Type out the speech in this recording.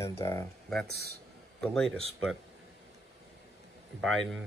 And that's the latest. But Biden.